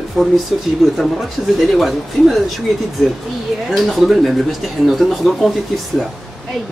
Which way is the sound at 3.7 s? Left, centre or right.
Centre.